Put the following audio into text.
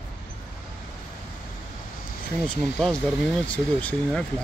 2018 ضرب 129,000.